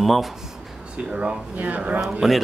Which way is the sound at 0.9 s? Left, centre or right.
Centre.